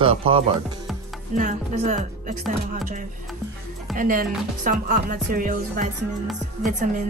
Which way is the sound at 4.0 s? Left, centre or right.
Right.